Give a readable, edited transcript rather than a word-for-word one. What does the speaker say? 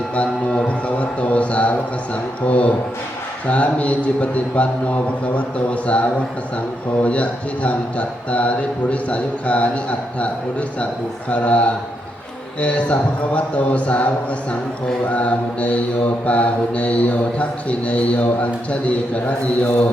ปันโน ภะคะวะโต สาวกสังโฆ สามีจิปฏิปันโน ภะคะวะโต สาวกสังโฆ ยะทิทัง จัตตาริ ปุริสายุคานิ อัฏฐะ ปุริสะปุคคลา เอสะ ภะคะวะโต สาวกสังโฆ อาหุเนยโย ปาหุเนยโย ทักขิเนยโย อัญชลีกรณีโย